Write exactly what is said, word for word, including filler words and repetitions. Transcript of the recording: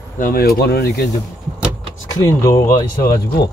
그다음에 요거는 이게 이제 screen door가 있어가지고.